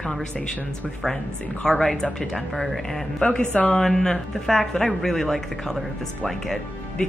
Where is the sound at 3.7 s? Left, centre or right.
Centre.